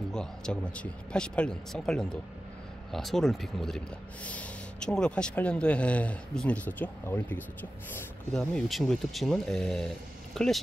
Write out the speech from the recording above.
친구가 자그마치 88년 쌍팔년도 서울올림픽 모델입니다. 1988년도에 무슨 일이 있었죠? 올림픽 있었죠. 그 다음에 이 친구의 특징은 클래식.